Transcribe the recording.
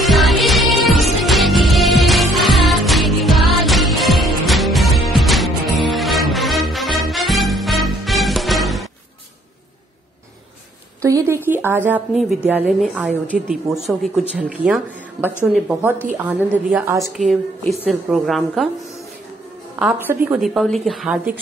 तो ये देखिए, आज आपने विद्यालय में आयोजित दीपोत्सव की कुछ झलकियां। बच्चों ने बहुत ही आनंद लिया आज के इस प्रोग्राम का। आप सभी को दीपावली की हार्दिक।